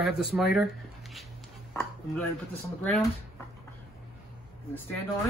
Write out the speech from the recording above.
I have this miter. I'm going to put this on the ground. I'm going to stand on